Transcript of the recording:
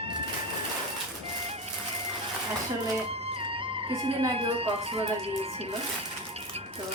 আসলে কিছুদিন আগেও কক্সবাজার গিয়েছিল, তো।